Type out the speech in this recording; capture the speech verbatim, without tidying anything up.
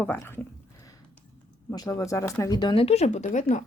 Поверхню. Можливо, зараз на відео не дуже буде видно.